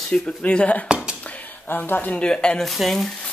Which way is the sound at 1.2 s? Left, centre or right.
Left.